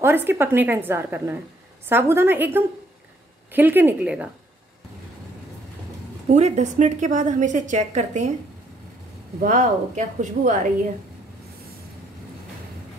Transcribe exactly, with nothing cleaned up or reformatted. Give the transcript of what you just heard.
और इसके पकने का इंतज़ार करना है। साबूदाना एकदम खिल के निकलेगा। पूरे दस मिनट के बाद हम इसे चेक करते हैं। वाह, क्या खुशबू आ रही है।